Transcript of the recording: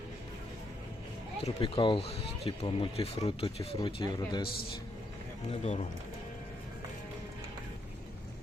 Тропікал, типу мультифрут, туті фруті, євро 10. Недорого.